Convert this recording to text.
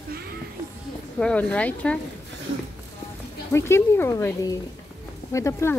We're on right track. We came here already with the plant.